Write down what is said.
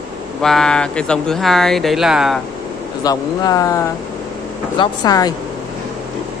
Và cái giống thứ hai đấy là giống Yorkshire.